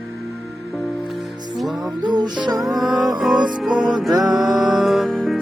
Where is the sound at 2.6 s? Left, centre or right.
Centre.